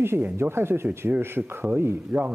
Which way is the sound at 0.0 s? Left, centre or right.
Right.